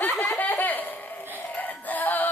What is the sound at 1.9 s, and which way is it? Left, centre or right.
Synthetic singing, left.